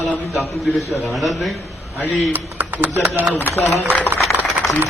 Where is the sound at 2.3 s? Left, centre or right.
Right.